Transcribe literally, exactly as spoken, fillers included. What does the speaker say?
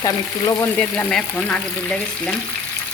আমি একটু লবণ দিয়ে দিলাম এখন, আগে ভুলে গেছিলাম।